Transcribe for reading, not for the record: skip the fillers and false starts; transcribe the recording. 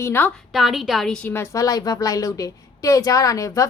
နောက်တာရိတာရိရှိမှ verb လိုက် verb လိုက်လုပ်တယ်တဲ့ကြားတာနဲ့ verb။